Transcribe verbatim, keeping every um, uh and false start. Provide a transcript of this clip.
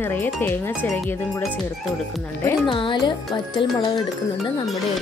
നിറയെ തേങ്ങ ചിരകിയതും കൂടെ ചേർത്ത് കൊടുക്കുന്നുണ്ട്. ഒരു നാല് വറ്റൽ മുളക് എടുക്കുന്നുണ്ട്. നമ്മുടെ.